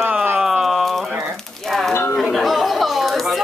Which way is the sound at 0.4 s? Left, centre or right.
Centre.